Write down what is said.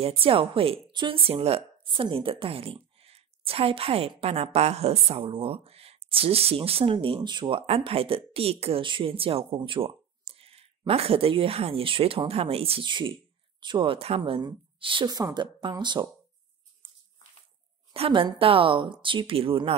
教会遵行了圣灵的带领，差派巴拿巴和扫罗执行圣灵所安排的第一个宣教工作。马可的约翰也随同他们一起去，做他们释放的帮手。他们到居比路那。